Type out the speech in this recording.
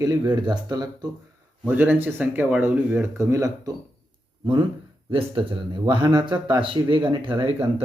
केली, वेळ जास्त लागतो. मजुरांची संख्या वाढवली, वेळ कमी लागतो. म्हणून व्यस्त चलन आहे. वाहनाचा ताशी वेग आणि ठराविक अंतर.